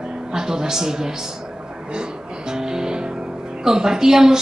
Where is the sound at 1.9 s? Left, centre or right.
Right.